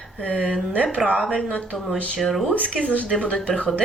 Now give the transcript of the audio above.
Неправильно, тому що руські завжди будуть приходити.